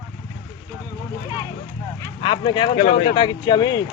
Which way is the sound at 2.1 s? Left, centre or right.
Centre.